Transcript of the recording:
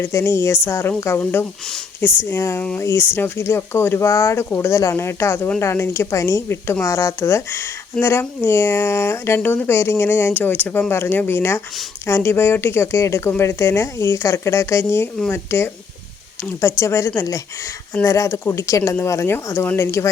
ESRും കൗണ്ടും ഈസിനോഫിലും ഒക്കെ ഒരുപാട് കൂടുതലാണ് കേട്ടോ. അതുകൊണ്ടാണ് എനിക്ക് പനി വിട്ടുമാറാത്തത്. അന്നേരം 2-3 പേരിങ്ങനെ ഞാൻ ചോദിച്ചപ്പം പറഞ്ഞു, ബീന ആൻറ്റിബയോട്ടിക്കൊക്കെ എടുക്കുമ്പോഴത്തേന് ഈ കർക്കിടകക്കഞ്ഞി മറ്റേ പച്ചമരുന്നല്ലേ, അന്നേരം അത് കുടിക്കണ്ടെന്ന് പറഞ്ഞു. അതുകൊണ്ട് എനിക്ക്.